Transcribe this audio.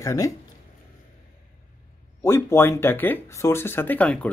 এখানে ওই পয়েন্টটাকে সোর্সের সাথে কানেক্ট করে।